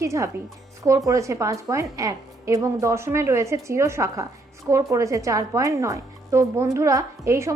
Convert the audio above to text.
ঝাঁপি, score করেছে 5.1 এবং দশমে রয়েছে চিরসখা, স্কোর করেছে 4.9। তো বন্ধুরা, এই।